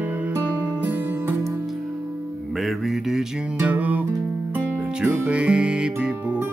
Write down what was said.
Mary, did you know that your baby boy